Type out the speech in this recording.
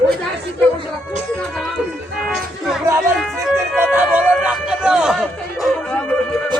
তোমরা আমার স্মৃতির কথা বলো না কেন?